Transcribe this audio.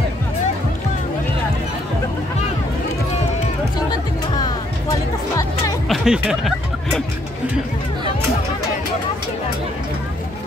Yang penting mah kualitas baterai. Iya.